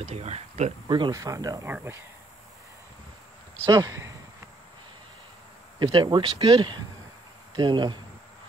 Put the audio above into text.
They are, but we're going to find out, aren't we? So if that works good, then.